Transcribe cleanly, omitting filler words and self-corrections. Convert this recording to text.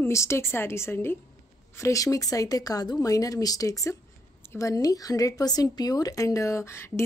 Mistake saris అండి, fresh mix అయితే కాదు, మైనర్ మిస్టేక్స్. ఇవన్నీ 100% ప్యూర్ అండ్.